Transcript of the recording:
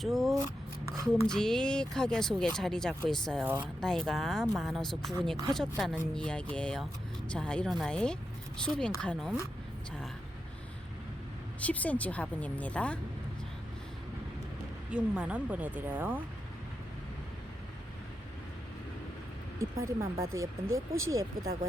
아주 큼직하게 속에 자리 잡고 있어요. 나이가 많아서 구근이 커졌다는 이야기예요. 자, 이런 아이 수빈카눔. 자, 10cm 화분입니다. 6만원 보내드려요. 이파리만 봐도 예쁜데 꽃이 예쁘다고.